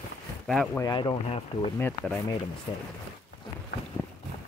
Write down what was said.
That way I don't have to admit that I made a mistake.